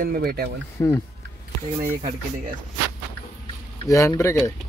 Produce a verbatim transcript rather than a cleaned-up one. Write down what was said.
में बैठे अपन. हम्म. एक ना एक हटके देगा ऐसा. ये हँड ब्रेक आहे.